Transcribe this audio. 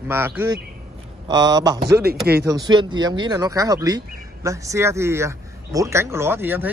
Mà cứ bảo dưỡng định kỳ thường xuyên thì em nghĩ là nó khá hợp lý. Đây, xe thì bốn cánh của nó thì em thấy.